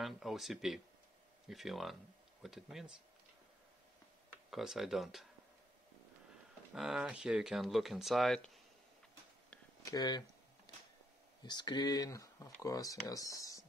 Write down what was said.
NOCP, if you want what it means, because I don't. Here you can look inside. Okay, the screen, of course, yes.